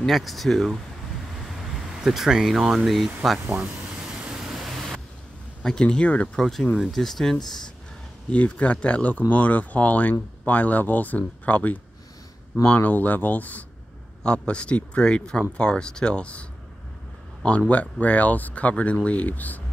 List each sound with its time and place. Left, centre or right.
0.0 s speech: centre
2.0 s speech: centre
3.2 s speech: centre
4.2 s vehicle: centre
5.6 s speech: centre
6.0 s speech: left
6.3 s speech: centre
8.3 s speech: left
14.2 s speech: centre